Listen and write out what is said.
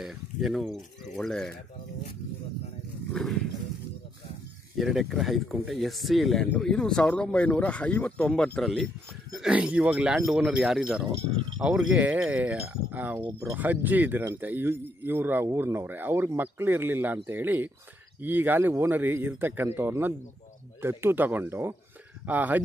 ಏನು ಒಳ್ಳೆ 2 ಎಕರೆ 5 ಕುಂಟೆ SC land. ಇದು 1959ರಲ್ಲಿ ಇವಾಗ ಲ್ಯಾಂಡ್ ಓನರ್ ಯಾರಿದ್ದಾರೋ ಅವ್ರಿಗೆ ಒಬ್ಬರು ಅಜ್ಜಿ ಇದ್ರಂತೆ, ಇವರ ಊರಿನವ್ರೆ. ಅವ್ರಿಗೆ ಮಕ್ಕಳು ಇರಲಿಲ್ಲ ಅಂತೇಳಿ ಈಗಾಗಲೇ ಓನರ್ ಇರ್ತಕ್ಕಂಥವ್ರನ್ನ ದತ್ತು ತಗೊಂಡು ಆ ಅಜ್ಜಿ.